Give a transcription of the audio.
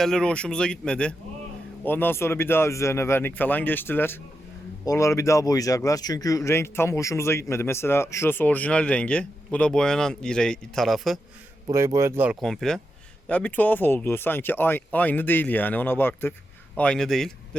Yerleri hoşumuza gitmedi. Ondan sonra bir daha üzerine vernik falan geçtiler. Oraları bir daha boyayacaklar. Çünkü renk tam hoşumuza gitmedi. Mesela şurası orijinal rengi. Bu da boyanan tarafı. Burayı boyadılar komple. Ya bir tuhaf oldu. Sanki aynı değil yani. Ona baktık. Aynı değil.